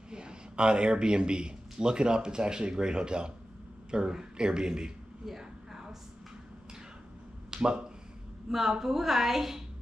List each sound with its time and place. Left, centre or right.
0.1 s a man's voice: right
5.4 s a sound: centre
7.5 s speech: right
8.5 s a woman's voice: centre